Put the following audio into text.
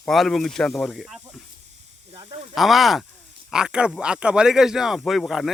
పాలు పొంగిచ్చేంత వరకు. అమ్మా అక్కడ అక్కడ బలికేసిన పోయి కాడనే.